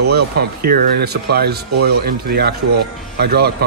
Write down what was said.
Oil pump here, and it supplies oil into the actual hydraulic pump.